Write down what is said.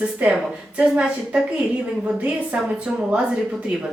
Систему. Це значить, такий рівень води саме цьому лазері потрібен.